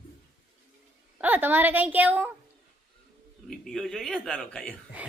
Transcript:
ઓ, તમારે કઈ કેવું? વિડીયો જોઈએ તારો કાંઈ.